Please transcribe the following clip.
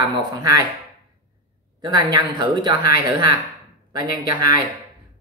1/2. Chúng ta nhân thử cho 2 thử ha. Ta nhân cho 2.